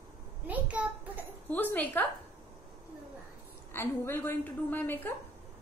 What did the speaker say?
Makeup. Whose makeup? And who will going to do my makeup?